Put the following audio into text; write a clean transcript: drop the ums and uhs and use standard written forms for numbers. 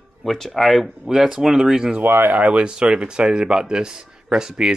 That's one of the reasons why I was sort of excited about this recipe.